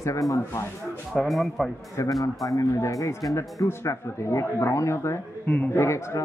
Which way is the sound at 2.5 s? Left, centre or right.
Left.